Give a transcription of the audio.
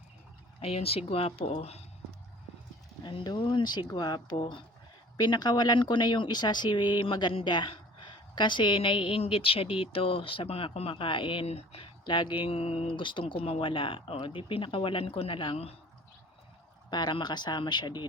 Ayun si Guwapo oh. Andun si Guwapo. Pinakawalan ko na yung isa, si Maganda. Kasi naiinggit siya dito sa mga kumakain. Laging gustong kumawala. O, di pinakawalan ko na lang para makasama siya dito.